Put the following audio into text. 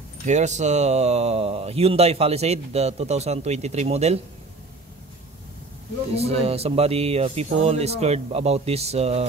Here's Hyundai Palisade, the 2023 model. Somebody, people is scared about this.